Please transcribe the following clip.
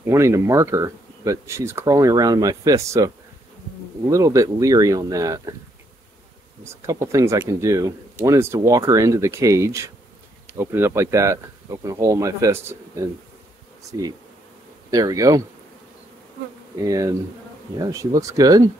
Wanting to mark her, but she's crawling around in my fist, so a little bit leery on that. There's a couple things I can do. One is to walk her into the cage, open it up like that, open a hole in my fist, and see. There we go. And yeah, she looks good.